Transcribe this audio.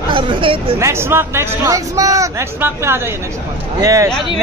Next mark, next mark, next mark, next mark पे आ जाइए, next mark. Yes.